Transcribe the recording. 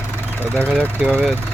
তো দেখা যাক কীভাবে।